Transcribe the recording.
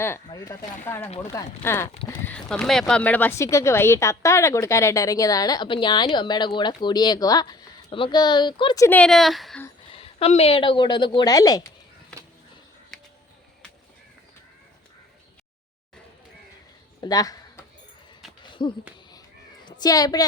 വൈകിട്ടത്തെ അത്താഴം കൊടുക്കാൻ. ആ, അമ്മയപ്പം അമ്മയുടെ പശുക്കൾക്ക് വൈകിട്ട് അത്താഴം കൊടുക്കാനായിട്ട് ഇറങ്ങിയതാണ്. അപ്പം ഞാനും അമ്മയുടെ കൂടെ കൂടിയേക്കുവാ. നമുക്ക് കുറച്ച് നേരം അമ്മയുടെ കൂടെ ഒന്ന് കൂടാ അല്ലേ? എന്താ ഉച്ചയായപ്പോഴേ.